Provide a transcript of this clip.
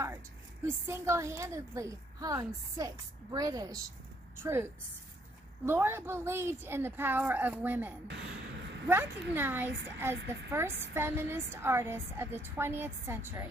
Art, who single-handedly hung 6 British troops. Laura believed in the power of women. Recognized as the first feminist artist of the 20th century.